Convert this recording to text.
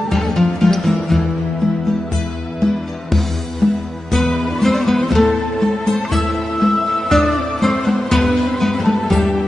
(no speech)